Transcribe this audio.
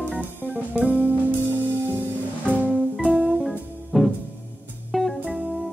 (no speech)